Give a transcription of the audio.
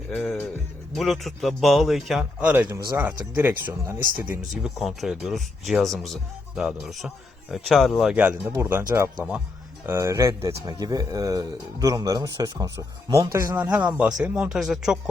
Bluetooth'la bağlıyken aracımızı artık direksiyondan istediğimiz gibi kontrol ediyoruz. Cihazımızı daha doğrusu. Çağrılar geldiğinde buradan cevaplama, reddetme gibi durumlarımız söz konusu. Montajından hemen bahsedeyim. Montajda çok